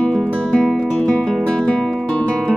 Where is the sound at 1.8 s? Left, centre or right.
Centre.